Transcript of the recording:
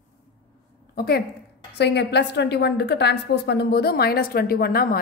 Okay, so இங்கே plus 21 இருக்குது, transpose பண்ணும்போது மைனஸ் 21ஆக மாறி.